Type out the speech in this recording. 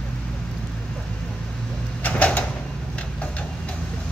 (no speech)